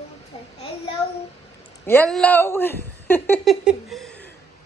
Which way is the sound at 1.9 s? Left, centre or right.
Centre.